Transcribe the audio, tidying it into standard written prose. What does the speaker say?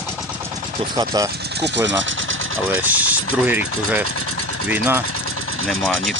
Тут хата куплена, але другий рік вже війна, нема ні.